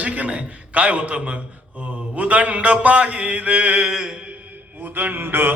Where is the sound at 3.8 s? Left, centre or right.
Centre.